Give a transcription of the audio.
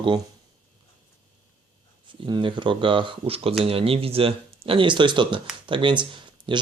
W innych rogach uszkodzenia nie widzę, a nie jest to istotne. Tak więc,